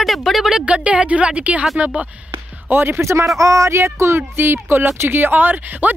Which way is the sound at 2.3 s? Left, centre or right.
Right.